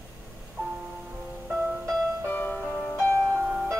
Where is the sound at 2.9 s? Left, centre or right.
Left.